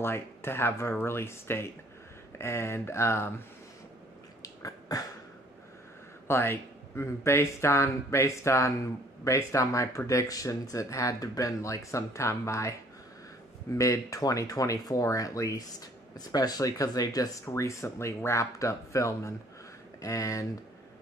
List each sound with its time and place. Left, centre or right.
0.0 s speech: left
4.4 s a sound: left
6.2 s speech: left
13.7 s speech: left